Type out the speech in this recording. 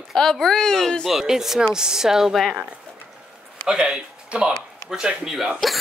A bruise. No, look. It smells so bad. Okay, come on. We're checking you out.